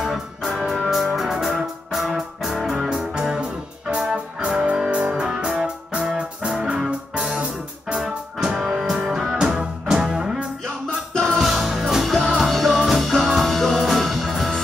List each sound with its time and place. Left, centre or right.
0.0 s music: centre
6.9 s music: right; by 14.5 s centre